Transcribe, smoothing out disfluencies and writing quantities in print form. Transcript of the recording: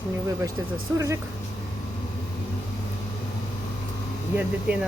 Вибачте за суржик. Я дитина.